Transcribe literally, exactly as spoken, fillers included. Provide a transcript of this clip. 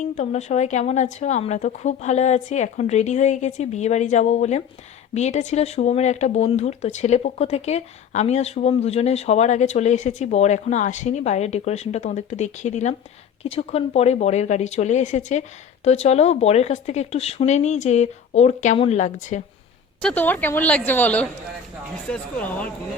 তোমরা সবাই কেমন আছো? আমরা তো খুব ভালো আছি। এখন রেডি হয়ে গেছি বিয়ে বাড়ি যাব বলে। বিয়েটা ছিল শুভমের একটা বন্ধুর, তো ছেলে পক্ষ থেকে আমি আর শুভম দুজনে সবার আগে চলে এসেছি। বর এখনও আসেনি। বাইরের ডেকোরেশনটা তোমাদের একটু দেখিয়ে দিলাম। কিছুক্ষণ পরে বরের গাড়ি চলে এসেছে। তো চলো বরের কাছ থেকে একটু শুনে নিই যে ওর কেমন লাগছে। আচ্ছা, তোমার কেমন লাগছে বলো? বিশ্বাস করো, আমার কোনো।